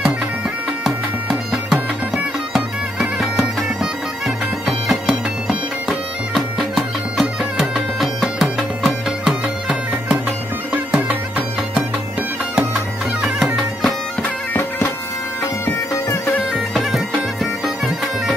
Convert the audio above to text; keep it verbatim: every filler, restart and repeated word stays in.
(no speech)